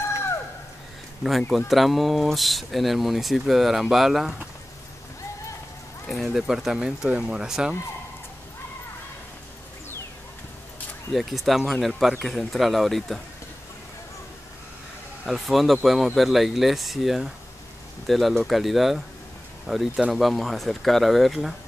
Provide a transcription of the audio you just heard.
Nos encontramos en el municipio de Arambala, en el departamento de Morazán. Y aquí estamos en el Parque Central ahorita. Al fondo podemos ver la iglesia de la localidad. Ahorita nos vamos a acercar a verla.